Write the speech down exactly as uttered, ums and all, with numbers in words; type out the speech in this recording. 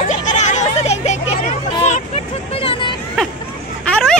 चक्कर आ रहे हैं उसे देख देख के। शॉर्टकट छत पे जाना है। आरोही।